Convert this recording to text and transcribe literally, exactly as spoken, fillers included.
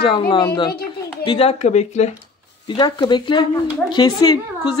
Heyecanlandım. Bir dakika bekle. Bir dakika bekle. Kesin. Kuzey.